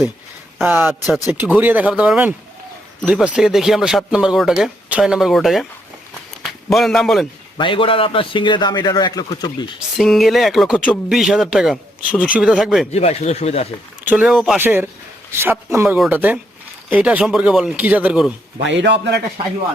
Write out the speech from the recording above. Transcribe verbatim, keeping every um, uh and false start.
আচ্ছা আচ্ছা, একটু ঘুরিয়ে দেখাতে পারবেন? দুই পাশ থেকে দেখি আমরা সাত নম্বর গরুটাকে, ছয় নম্বর গরুটাকে। বলেন দাম বলেন। ভাই এগোটার আপনার সিঙ্গেলের দাম এটারও এক লক্ষ চব্বিশ। সিঙ্গেলে এক লক্ষ চব্বিশ হাজার টাকা। সুযোগ সুবিধা থাকবে? জি ভাই, সুযোগ সুবিধা আছে। চলে যাবো পাশের সাত নম্বর গরুটাতে। এইটা সম্পর্কে বলেন, কি জাতের গরু? ভাই এটাও আপনার একটা শাহিওয়াল।